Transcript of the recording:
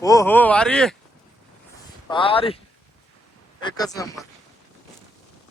हो हो, वारी वारी, एकच नंबर.